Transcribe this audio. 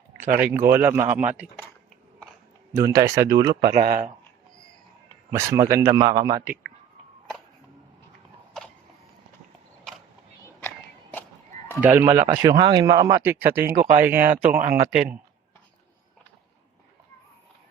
Saranggola mga kamatik. Doon tayo sa dulo para mas maganda mga kamatik. Dahil malakas yung hangin mga kamatik, sa tingin ko kaya nga itong angatin.